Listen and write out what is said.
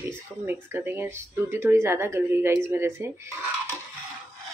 इसको मिक्स कर देंगे। दूधी थोड़ी ज़्यादा गल गई गाइस मेरे से।